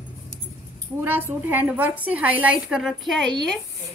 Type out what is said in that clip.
पूरा suit handwork से highlight कर रखे है ये।